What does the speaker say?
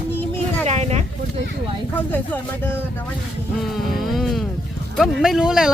นี้มี ใจนะ คนสวยๆมาเดินนะวันนี้ ก็ไม่รู้เลย.